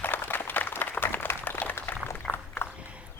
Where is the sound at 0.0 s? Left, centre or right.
Left.